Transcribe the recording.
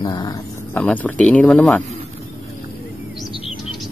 Nah, teman seperti ini teman-teman.